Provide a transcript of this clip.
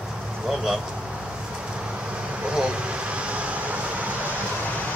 Go home, love. Go home.